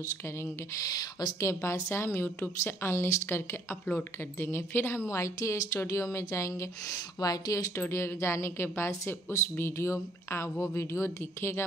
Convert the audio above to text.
करेंगे। उसके बाद से हम यूट्यूब से अनलिस्ट करके अपलोड कर देंगे। फिर हम YT studio में जाएंगे। YT studio जाने के बाद से उस वीडियो वो वीडियो दिखेगा।